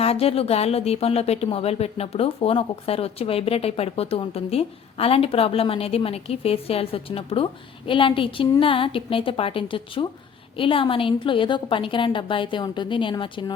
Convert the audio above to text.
ఛార్జర్లు గాల్లో దీపంలో పెట్టి మొబైల్ పెట్టినప్పుడు ఫోన్ ఒక్కొక్కసారి వచ్చి వైబ్రేట్ అయి పడిపోతూ ఉంటుంది. అలాంటి ప్రాబ్లం అనేది మనకి ఫేస్ చేయాల్సి వచ్చినప్పుడు ఇలాంటి చిన్న టిప్ని అయితే పాటించవచ్చు. ఇలా మన ఇంట్లో ఏదో ఒక పనికిరాని డబ్బా అయితే ఉంటుంది. నేను మా చిన్న